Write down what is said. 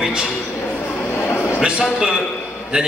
Le centre Daniel.